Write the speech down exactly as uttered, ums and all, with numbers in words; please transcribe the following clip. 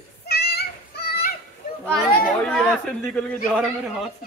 ओ भाई ऐसे निकल के जा रहा है मेरे हाथ से।